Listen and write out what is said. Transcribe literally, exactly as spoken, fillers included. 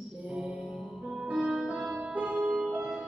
Day.